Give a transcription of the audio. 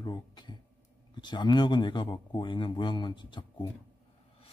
이렇게. 그치. 압력은 얘가 받고 얘는 모양만 잡고.